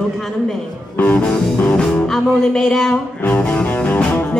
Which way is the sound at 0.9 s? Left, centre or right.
Left.